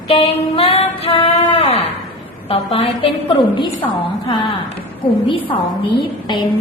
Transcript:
เก่งมากค่ะ ต่อไปเป็นกลุ่มที่สองค่ะ กลุ่มที่สองนี้เป็น